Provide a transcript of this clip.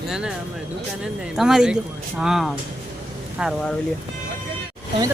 ના ના, અમારે દુકાન જ ને. તમારી જ? હા, સારું સારું, લ્યો. તો મિત્રો.